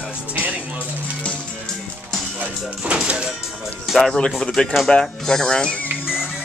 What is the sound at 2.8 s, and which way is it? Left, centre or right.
Speech, right.